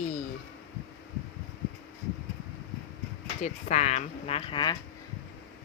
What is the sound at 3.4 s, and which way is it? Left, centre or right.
Speech, left.